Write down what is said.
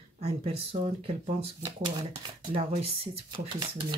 Une personne qui pense beaucoup à la réussite professionnelle.